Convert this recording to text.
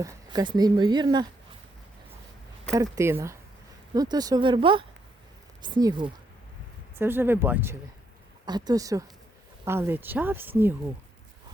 Якась неймовірна картина. Ну, то, що верба в снігу, це вже ви бачили. А то, що алича в снігу.